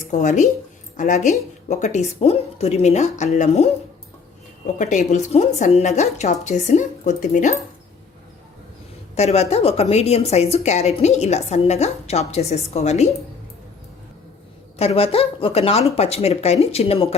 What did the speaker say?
వేసుకోవాలి. అలాగే 1 tea spoon తురిమిన అల్లము, 1 టేబుల్ స్పూన్ సన్నగా చాప్ చేసిన కొత్తిమీర, తర్వాత ఒక మీడియం సైజు క్యారెట్ని ఇలా సన్నగా చాప్ చేసేసుకోవాలి. తర్వాత ఒక 4 పచ్చిమిరపకాయని చిన్న ముక్కలు.